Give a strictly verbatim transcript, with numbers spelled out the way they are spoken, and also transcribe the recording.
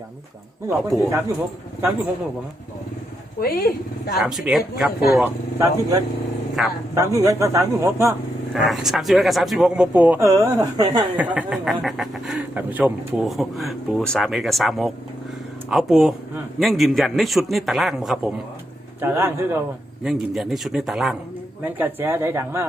สามสิบสองมันออกวันที่สามสิบหกสามสิบหกหมู่ผม อุ้ย สามสิบเอ็ดครับปู สามสิบเอ็ด ครับ สามสิบเอ็ดกับสามสิบหกเนาะ อ่าสามสิบเอ็ดกับสามสิบหกปู เออ ท่านผู้ชมปูปูสามเอ็ดกับสามหกเอาปูยังยืนยันในชุดในตารางบ่ครับผม จะล่างคือเรา ยังยืนยันในชุดในตาราง แม่นกระแสได้ดังมาก